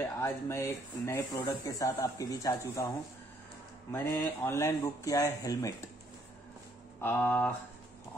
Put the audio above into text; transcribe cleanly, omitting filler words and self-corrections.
आज मैं एक नए प्रोडक्ट के साथ आपके बीच आ चुका हूं। मैंने ऑनलाइन बुक किया है हेलमेट।